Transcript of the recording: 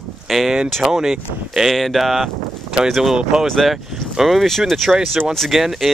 And Tony. And Tony's doing a little pose there. We're going to be shooting the Tracer once again.